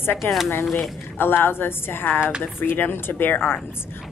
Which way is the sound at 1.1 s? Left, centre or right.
Left.